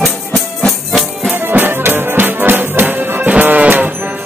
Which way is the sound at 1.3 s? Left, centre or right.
Right.